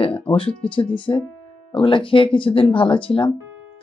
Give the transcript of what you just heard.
ওষুধ কিছু দিছে, ওগুলো খেয়ে কিছুদিন ভালো ছিলাম।